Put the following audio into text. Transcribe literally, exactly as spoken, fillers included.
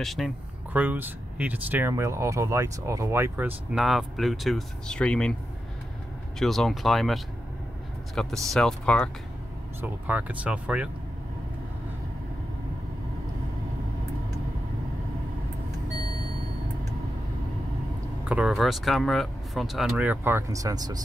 Conditioning, cruise, heated steering wheel, auto lights, auto wipers, nav, Bluetooth, streaming, dual zone climate. It's got the self park, so it will park itself for you. Got a reverse camera, front and rear parking sensors.